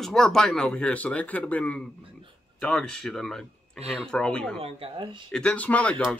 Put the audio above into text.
Were biting over here, so that could have been dog shit on my hand for all we know. Oh my gosh. It didn't smell like dog